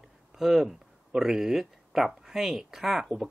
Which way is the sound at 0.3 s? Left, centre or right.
Centre.